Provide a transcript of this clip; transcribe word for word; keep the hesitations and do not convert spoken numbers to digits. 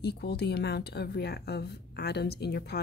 equal the amount of, of atoms in your product.